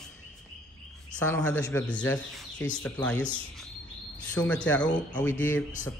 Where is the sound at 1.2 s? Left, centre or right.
Centre.